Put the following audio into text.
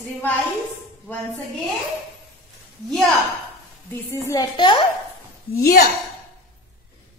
Revise once again. Y. This is letter Y.